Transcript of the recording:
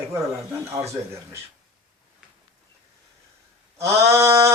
Oralardan arzu edermiş.